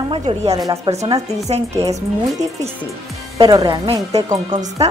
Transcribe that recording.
Mayoría de las personas dicen que es muy difícil, pero realmente con constancia.